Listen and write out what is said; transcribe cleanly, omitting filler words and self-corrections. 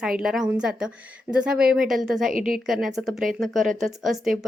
साईडला राहून जातं. जसा वेळ भेटेल तसा एडिट करण्याचा तर प्रयत्न करतच असते.